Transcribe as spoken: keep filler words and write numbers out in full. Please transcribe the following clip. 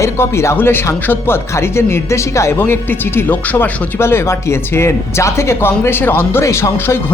Copy, রাহুলের সাংসদ পদ খারিজের নির্দেশিকা এবং একটি চিঠি লোকসভার সচিবালয়ে পাঠিয়েছেন, যা থেকে কংগ্রেসের অন্দরেই সংশয়।